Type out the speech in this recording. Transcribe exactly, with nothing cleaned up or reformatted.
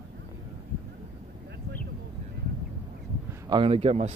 I'm gonna get my